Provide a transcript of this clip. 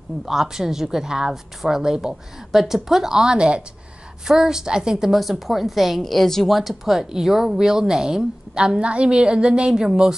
options you could have for a label. But to put on it, first, I think the most important thing is you want to put your real name. I'm not, I mean, the name you're most